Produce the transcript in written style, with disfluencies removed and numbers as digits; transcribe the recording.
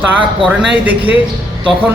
তা করে নাই দেখে তখন।